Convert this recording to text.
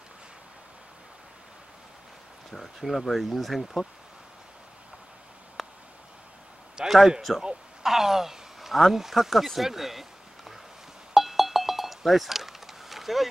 자, 킹라바의 인생 펫. 짧죠? 안타깝습니다. 짧네. Nice. 제가.